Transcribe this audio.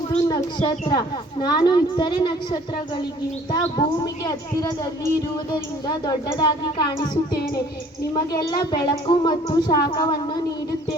ಒಂದು ನಕ್ಷತ್ರ. ನಾನು ಇತರೆ ನಕ್ಷತ್ರಗಳಿಗಿಂತ ಭೂಮಿಗೆ ಹತ್ತಿರದಲ್ಲಿ ಇರುವುದರಿಂದ ದೊಡ್ಡದಾಗಿ ಕಾಣಿಸುತ್ತೇನೆ. ನಿಮಗೆಲ್ಲ ಬೆಳಕು ಮತ್ತು ಶಾಖವನ್ನು ನೀಡುತ್ತೇನೆ.